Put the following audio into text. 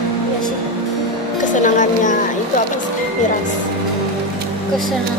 Ya sih. Kesenangannya itu apa sih miras? Kesenangan.